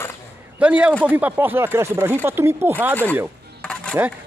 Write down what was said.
Daniel, eu vou vir pra porta da creche do Brejinho pra tu me empurrar, Daniel. Né?